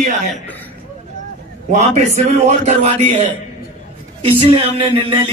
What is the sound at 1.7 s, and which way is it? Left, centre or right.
A man's voice, right.